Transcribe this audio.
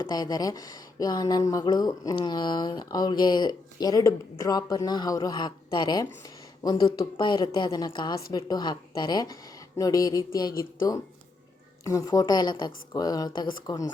ಇದ್ದಾರೆ. ನನ್ನ ಮಗಳು ಅವ್ರಿಗೆ 2 ಡ್ರಾಪನ್ನು ಅವರು ಹಾಕ್ತಾರೆ. ಒಂದು ತುಪ್ಪ ಇರುತ್ತೆ, ಅದನ್ನು ಕಾಸಿಬಿಟ್ಟು ಹಾಕ್ತಾರೆ. ನೋಡಿ, ಈ ರೀತಿಯಾಗಿತ್ತು. ಫೋಟೋ ಎಲ್ಲ ತೆಗೆಸ್ಕೊಂಡ್ರು.